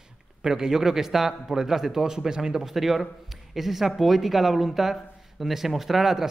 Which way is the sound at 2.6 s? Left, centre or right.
Centre.